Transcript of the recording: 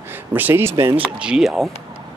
Mercedes-Benz GL.